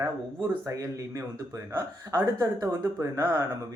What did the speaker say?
ஒவ்வொரு செயல்லையுமே வந்து பார்த்தீங்கன்னா, அடுத்தடுத்த வந்து பார்த்தீங்கன்னா நம்ம.